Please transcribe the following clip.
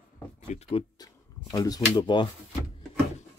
Geht gut, alles wunderbar.